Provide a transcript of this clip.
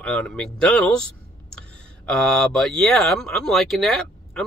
On McDonald's. But yeah, I'm liking that.